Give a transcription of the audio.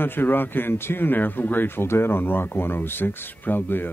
Country rockin' tune there from Grateful Dead on Rock 106. Probably a